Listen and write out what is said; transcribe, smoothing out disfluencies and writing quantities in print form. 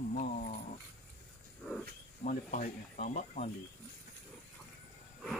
Mak. Mandi pahit ni, tambah mandi.